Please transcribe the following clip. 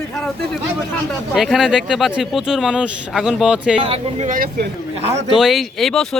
এখানে দেখতে পাচ্ছি প্রচুর মানুষ আগুন পোহাচ্ছে। তো এই বছর।